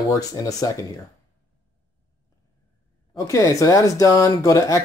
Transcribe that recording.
Works in a second here. Okay, so that is done. Go to